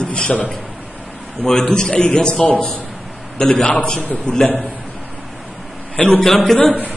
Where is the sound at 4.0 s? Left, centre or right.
Left.